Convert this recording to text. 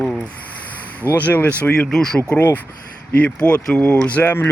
Вложили свою душу, кров і пот у землю.